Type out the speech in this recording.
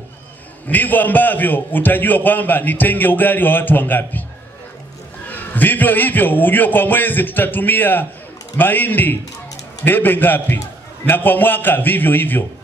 Ndivyo ambavyo utajua kwamba nitenge ugali wa watu wangapi. Vivyo hivyo ujue kwa mwezi tutatumia mahindi debe ngapi, na kwa mwaka vivyo hivyo.